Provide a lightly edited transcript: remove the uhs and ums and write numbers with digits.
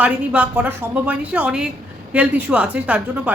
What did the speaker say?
পারেনি বা করা সম্ভব হয়নি, সে অনেক হেলথ ইস্যু আছে তার জন্য।